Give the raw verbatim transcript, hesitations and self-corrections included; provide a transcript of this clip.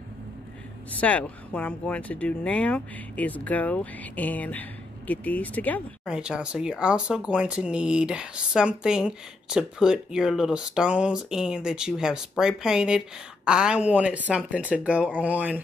So what I'm going to do now is go and get these together. All right, y'all, so you're also going to need something to put your little stones in that you have spray painted. I wanted something to go on.